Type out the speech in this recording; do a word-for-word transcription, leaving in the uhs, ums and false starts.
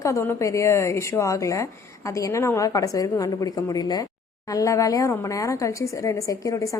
அது ஒன்றும் பெரிய இஷ்யூ ஆகலை. அது என்னன்னு அவங்களால கடைசி வரைக்கும் கண்டுபிடிக்க முடியல. நல்ல வேலையாக ரொம்ப நேரம் கழிச்சு ரெண்டு செக்யூரிட்டிஸ்.